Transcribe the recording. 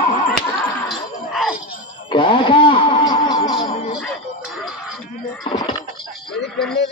కేక.